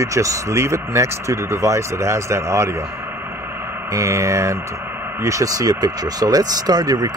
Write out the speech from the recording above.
You just leave it next to the device that has that audio, and you should see a picture. So let's start the